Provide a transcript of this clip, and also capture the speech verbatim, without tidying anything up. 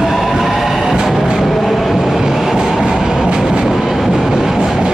(no speech)